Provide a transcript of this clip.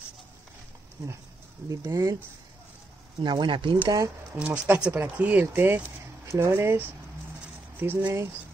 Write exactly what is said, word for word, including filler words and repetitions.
Mira, Big Ben, una buena pinta, un mostacho por aquí, el té, flores, Disney.